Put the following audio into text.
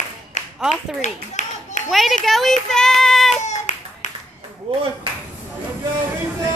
All three. Way to go, Ethan! Boy. Good job, Ethan.